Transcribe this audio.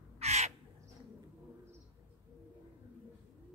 (no speech)